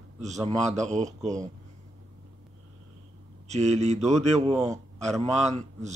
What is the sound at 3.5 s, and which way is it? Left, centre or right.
A man's voice, right.